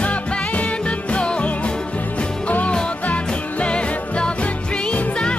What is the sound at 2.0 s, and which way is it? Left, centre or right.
Music, left.